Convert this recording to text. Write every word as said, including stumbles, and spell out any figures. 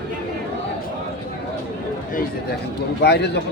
এই যে দেখেন গরু বাইরে যখন।